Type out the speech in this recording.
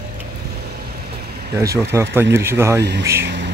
Gerçi o taraftan girişi daha iyiymiş.